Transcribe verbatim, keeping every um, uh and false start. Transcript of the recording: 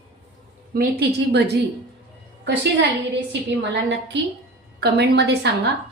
मेथीची भजी कशी झाली रेसिपी मला नक्की कमेंटमध्ये सांगा.